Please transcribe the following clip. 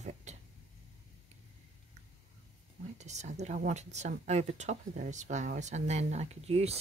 It. I might decide that I wanted some over top of those flowers, and then I could use